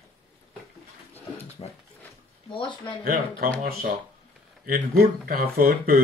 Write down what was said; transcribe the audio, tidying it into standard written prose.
Vores mand. Her kommer så en hund, der har fået en bøde.